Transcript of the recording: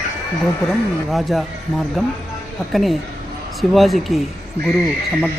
గోపురం, రాజా మార్గం, పక్కనే శివాజీకి గురువు సమర్థ.